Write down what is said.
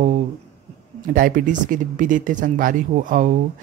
Diabetes के भी देथे संगवारी हो। अउ।